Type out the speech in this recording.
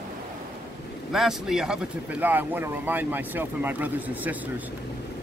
Lastly, Ahabati fillah, I want to remind myself and my brothers and sisters.